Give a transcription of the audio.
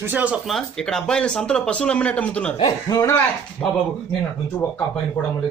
చూసావా స్వప్న, ఇక్కడ అబ్బాయిని సంతలో పశువులు అమ్మినట్టు అమ్ముతున్నారు. బాబు, నేను అటు నుంచి ఒక్క అబ్బాయిని కూడా అమ్మలేదు.